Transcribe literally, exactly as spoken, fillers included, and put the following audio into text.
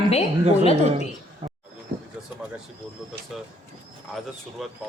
बोलत होते. अजून मी जसं मागाशी बोललो तसं आजच सुरुवात.